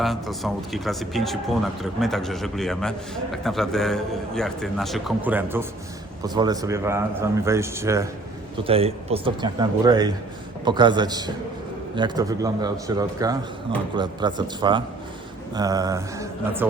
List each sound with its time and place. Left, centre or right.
0.0 s speech: centre